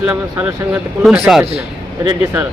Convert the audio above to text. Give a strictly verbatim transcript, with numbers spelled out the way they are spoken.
স্যারের সঙ্গে তো কোনো দেখা কোন স্যার? পাচ্ছি না, রেড্ডি স্যার।